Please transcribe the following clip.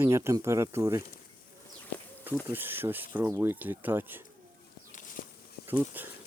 Температури. Тут ось щось спробують літати. Тут.